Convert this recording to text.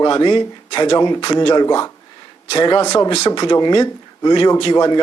간의 재정 분절과 재가 서비스 부족 및 의료기관.